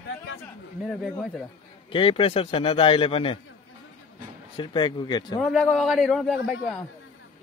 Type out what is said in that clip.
मेरो ब्यागमै छ त। केही प्रेसर छैन त अहिले पनि, सिर्फ एक विकेट छ। रोनक दाको अगाडि, रोनक दाको बाइकमा।